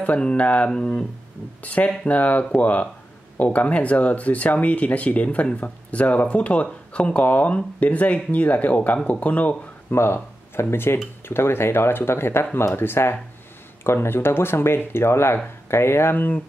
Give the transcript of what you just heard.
Phần set của ổ cắm hẹn giờ từ Xiaomi thì nó chỉ đến phần giờ và phút thôi, không có đến giây như là cái ổ cắm của Kono. Mở phần bên trên chúng ta có thể thấy đó là chúng ta có thể tắt mở từ xa. Còn chúng ta vuốt sang bên thì đó là cái.